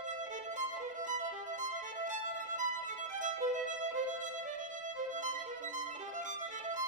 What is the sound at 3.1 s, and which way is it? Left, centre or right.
Violin, right.